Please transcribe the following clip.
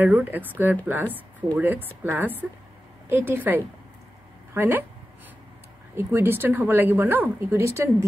Root x square plus 4x plus 85, হয়নে? ইকুইডিষ্টেণ্ট হ'ব লাগিব ন? ইকুইডিষ্টেণ্ট।